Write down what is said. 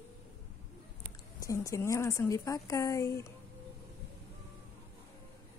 Cincinnya langsung dipakai.